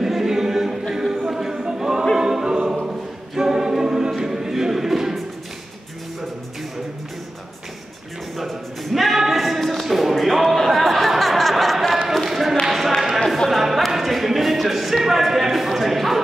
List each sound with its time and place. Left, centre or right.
0.1 s a capella: centre
1.2 s a sound: centre
2.1 s music: centre
2.8 s choir: centre
4.2 s music: centre
8.4 s a sound: centre
10.1 s chatter: centre
12.3 s basketball bounce: centre
12.6 s a sound: centre
13.5 s music: centre